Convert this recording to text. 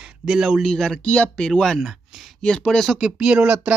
De la oligarquía peruana. Y es por eso que Piérola trata